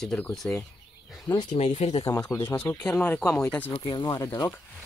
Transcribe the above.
Ce drăguță e. Nu știu, mai diferită ca masculul, deci masculul chiar nu are coamă, uitați-vă că el nu are deloc.